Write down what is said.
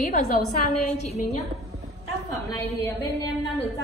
Và giàu sang đây anh chị mình nhé. Tác phẩm này thì bên em đang được.